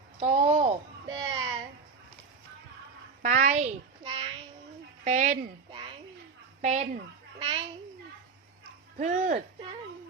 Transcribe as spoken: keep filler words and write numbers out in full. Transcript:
โต เบ ไป ดัง เป็น ดัง เป็น มัน พืช มัน